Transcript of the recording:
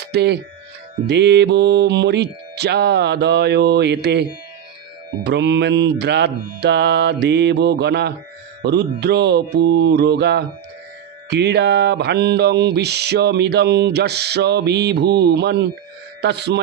তে দেব মরিচ্চাদয় এতে ব্রহ্মেন্দ্রাদ্যা দেবগণা রুদ্রপুরোগা ক্রীড়াভাণ্ডং বিশ্বমিদং যস্য বিভূমন তস্মৈ।